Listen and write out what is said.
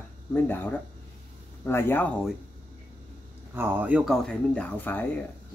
Minh Đạo đó là giáo hội họ yêu cầu thầy Minh Đạo phải.